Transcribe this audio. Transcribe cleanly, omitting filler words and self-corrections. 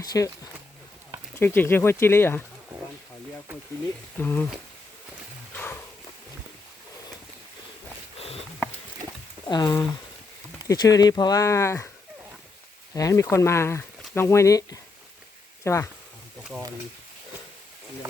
ชื่อจริงชื่อห้วยจิริเหรอ บ้านเขาเรียกห้วยจิริ อ๋อ ที่ชื่อนี้เพราะว่า อะไรนะมีคนมาลงห้วยนี้ ใช่ป่ะ แต่ก่อน เรื่อง